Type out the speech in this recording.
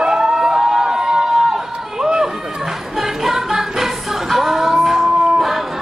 널 가만둘 수 없어.